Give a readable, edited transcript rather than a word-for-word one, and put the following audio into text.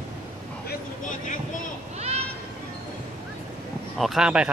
ออกข้างไปครับ